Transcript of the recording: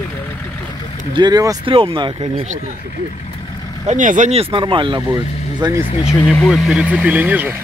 Дерево стрёмное, конечно. Да не, за низ нормально будет. За низ ничего не будет. Перецепили ниже.